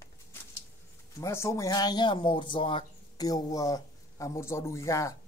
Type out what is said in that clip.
Mã số 12 nhá, một giò kiều, một giò đùi gà.